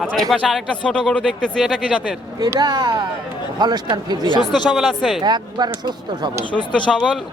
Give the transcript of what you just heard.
আচ্ছা, এই পাশে আরেকটা ছোট গরু দেখতেছি, এটা কি জাতের? এটা হলস্টাইন ফ্রিজিয়ান। সুস্থ সবল আছে? একবারে সুস্থ সবল। সুস্থ সবল।